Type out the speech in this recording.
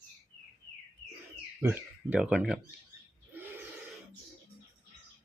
เดี๋ยวก่อนครับ